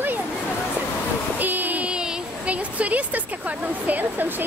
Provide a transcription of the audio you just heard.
E vem os turistas que acordam cedo, estão cheios.